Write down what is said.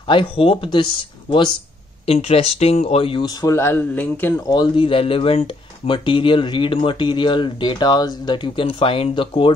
I hope this was interesting or useful. I'll link in all the relevant material, read material, data that you can find, the code.